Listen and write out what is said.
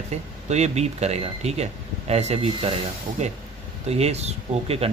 ऐसे, तो ये बीप करेगा, ठीक है, ऐसे बीप करेगा। ओके, तो ये ओके।